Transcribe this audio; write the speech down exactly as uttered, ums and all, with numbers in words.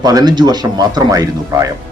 പതിനഞ്ചു വർഷം മാത്രമായിരുന്നു പ്രായം.